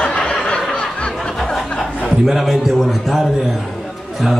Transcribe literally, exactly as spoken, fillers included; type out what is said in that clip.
Primeramente, buenas tardes a cada